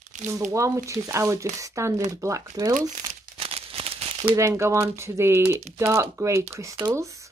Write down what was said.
Number one, which is our just standard black drills. We then go on to the dark grey crystals.